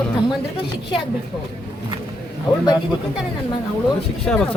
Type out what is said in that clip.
ತಮ್ಮಂದ್ರಿಗೂ ಶಿಕ್ಷೆ ಆಗ್ಬೇಕು. ಅವಳು ಬಂದಿದ್ದಕ್ಕೆ ತಾನೇ ನನ್ನ ಮಗ ಅವಳು. ಶಿಕ್ಷೆ ಆಗ್ಬೇಕು.